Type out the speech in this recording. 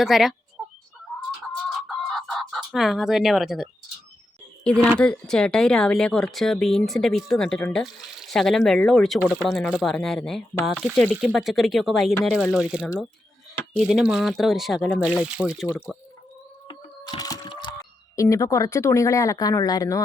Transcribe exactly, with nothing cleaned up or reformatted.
തരാം. ആ, അത് തന്നെ പറഞ്ഞത്. ഇതിനകത്ത് ചേട്ടായി രാവിലെ കുറച്ച് ബീൻസിന്റെ വിത്ത് നട്ടിട്ടുണ്ട്. ശകലം വെള്ളം ഒഴിച്ച് കൊടുക്കണമെന്ന് എന്നോട് പറഞ്ഞായിരുന്നേ. ബാക്കി ചെടിക്കും പച്ചക്കറിക്കും ഒക്കെ വൈകുന്നേരം വെള്ളം ഒഴിക്കുന്നുള്ളൂ. ഇതിന് മാത്രം ഒരു ശകലം വെള്ളം ഇപ്പോൾ ഒഴിച്ച് കൊടുക്കുക. ഇന്നിപ്പോൾ കുറച്ച് തുണികളെ അലക്കാനുള്ളായിരുന്നു.